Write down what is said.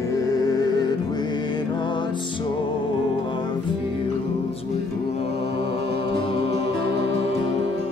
Did we not sow our fields with love?